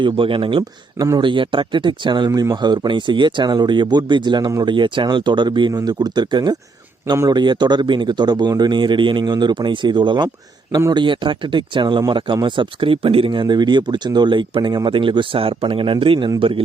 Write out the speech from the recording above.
உபகரணங்களும் நம்மளுடைய Tractor Tech channel மூலியமாக விற்பனை செய்ய சேனலுடைய போர்ட் பேஜில் நம்மளுடைய சேனல் தொடர்பு எண் வந்து கொடுத்துருக்காங்க. நம்மளுடைய தொடர்பு எண்ணுக்கு தொடர்பு கொண்டு நேரடியாக நீங்கள் வந்து விற்பனை செய்து கொள்ளலாம். நம்மளுடைய டிராக்டர்டெக் சேனலை மறக்காமல் சப்ஸ்கிரைப் பண்ணிடுங்க. அந்த வீடியோ பிடிச்சிருந்தோ லைக் பண்ணுங்கள், மற்றவங்களுக்கு ஷேர் பண்ணுங்கள். நன்றி நண்பர்கள்.